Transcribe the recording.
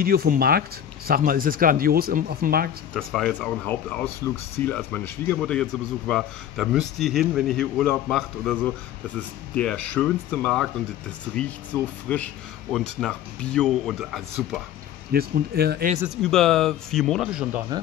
Video vom Markt. Sag mal, ist es grandios auf dem Markt? Das war jetzt auch ein Hauptausflugsziel, als meine Schwiegermutter hier zu Besuch war. Da müsst ihr hin, wenn ihr hier Urlaub macht oder so. Das ist der schönste Markt und das riecht so frisch und nach Bio und alles super. Yes, und er ist jetzt über 4 Monate schon da, ne?